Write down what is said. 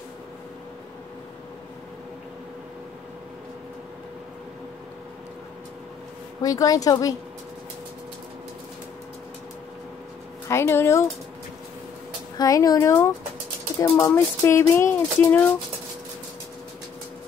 Where are you going, Toby? Hi, Nunu. Hi, Nunu. Look at Mama's baby and Tinu.